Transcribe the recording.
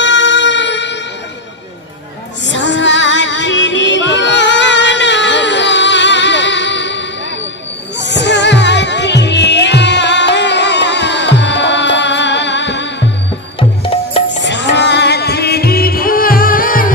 साथ निभाना साथिया, साथ निभाना।